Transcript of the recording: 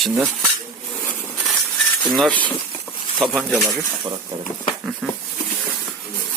İçinden. Bunlar tabancaları. Aparatlarımız.